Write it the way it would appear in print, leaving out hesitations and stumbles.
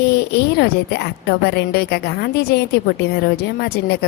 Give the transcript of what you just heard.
ఈ రోజైతే అక్టోబర్ 2, ఇక గాంధీ జయంతి పుట్టినరోజే మా చిన్నక్క.